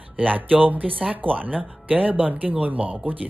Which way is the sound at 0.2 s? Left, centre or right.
Right.